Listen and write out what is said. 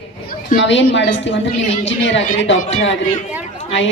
ನಾವೇನು ಮಾಡಿಸ್ತೀವಿ ಅಂದ್ರೆ, ನೀವು engineer agri, doctor agri, I.